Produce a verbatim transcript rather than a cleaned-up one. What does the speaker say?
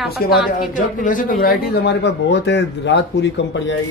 उसके बाद जब वैसे तो वैरायटीज हमारे पास बहुत है, रात पूरी कम पड़ जाएगी।